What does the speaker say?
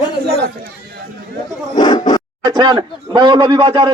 Moulvibazar.